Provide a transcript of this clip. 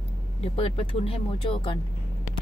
เดี๋ยวเปิดประทุนให้โมโจ้ก่อน